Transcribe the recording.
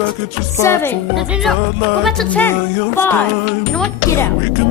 7. No, no, no. Go back to 10. 5. You know what? Get out.